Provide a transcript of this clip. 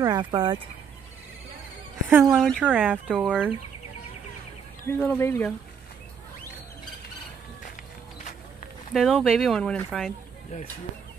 Giraffe butt. Hello, giraffe door. Where's the little baby go? The little baby one went inside. Yeah, I see it.